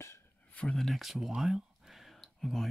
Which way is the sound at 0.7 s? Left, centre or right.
Centre.